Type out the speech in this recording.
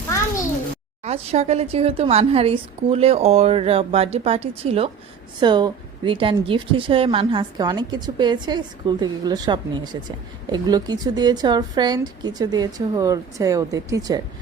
আজ সকালে যেহেতু মানহার স্কুলে ওর বার্থডে পার্টি ছিল, so return gift হিসেবে মানহা আজকে অনেক কিছু পেয়েছে। স্কুল থেকে এগুলো সব নিয়ে এসেছে। এগুলো কিছু দিয়েছে ওর ফ্রেন্ড, কিছু দিয়েছে হচ্ছে ওদের টিচার।